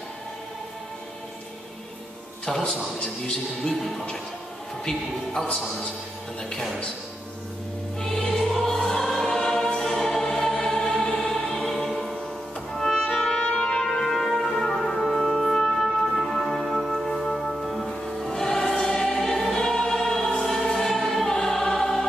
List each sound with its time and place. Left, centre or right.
2.4 s a man's voice: centre
4.8 s a man's voice: centre
8.3 s music: centre
8.7 s choir: centre
11.1 s music: centre
12.7 s music: centre
13.8 s music: centre
18.3 s choir: centre
20.0 s music: centre